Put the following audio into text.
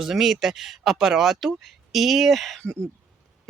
Розумієте, апарату і.